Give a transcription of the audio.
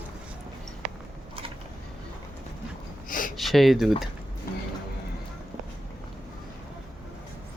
সেই দুধ।